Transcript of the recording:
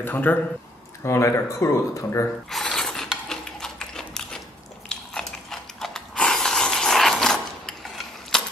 汤汁儿，然后来点扣肉的汤汁儿。